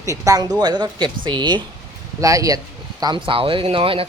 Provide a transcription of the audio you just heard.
ติดตั้งด้วยแล้วก็เก็บสี รายละเอียดตามเสาเล็กน้อยนะ